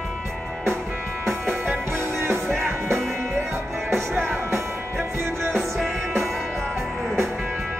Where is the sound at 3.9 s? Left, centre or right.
Right.